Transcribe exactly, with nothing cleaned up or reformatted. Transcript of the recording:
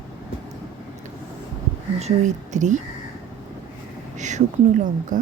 জয়িত্রী, শুকনো লঙ্কা।